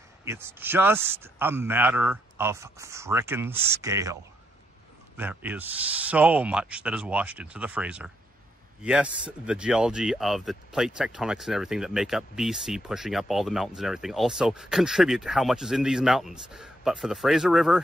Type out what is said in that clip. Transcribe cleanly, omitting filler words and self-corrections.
It's just a matter of frickin' scale. There is so much that is washed into the Fraser. Yes, the geology of the plate tectonics and everything that make up BC, pushing up all the mountains and everything, also contribute to how much is in these mountains. But for the Fraser River,